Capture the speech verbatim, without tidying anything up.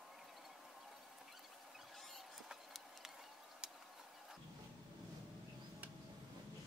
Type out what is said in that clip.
(no speech)